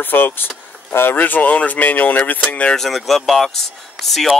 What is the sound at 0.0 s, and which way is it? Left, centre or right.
Speech, left.